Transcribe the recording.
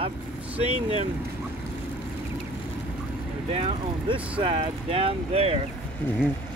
I've seen them down on this side, down there.